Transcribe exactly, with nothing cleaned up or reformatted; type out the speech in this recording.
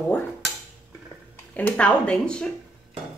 Ele tá al dente.